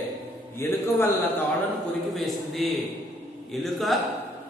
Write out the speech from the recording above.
ఎలుక వల్ల తాడును కొరికి వేసింది. ఎలుక.